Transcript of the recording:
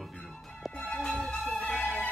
Beautiful.